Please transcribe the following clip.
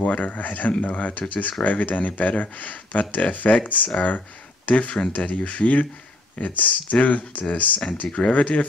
Water. I don't know how to describe it any better, but the effects are different that you feel. It's still this antigravity.